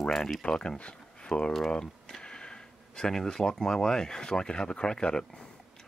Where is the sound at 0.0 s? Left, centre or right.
Centre.